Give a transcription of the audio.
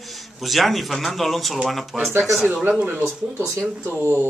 Pues ya ni Fernando Alonso lo van a poder Está casi doblándole los puntos, 100.